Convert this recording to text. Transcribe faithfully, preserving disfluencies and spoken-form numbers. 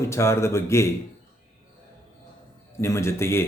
ವಿಚಾರದ ಬಗ್ಗೆ ನಿಮ್ಮ ಜೊತೆಗೆ.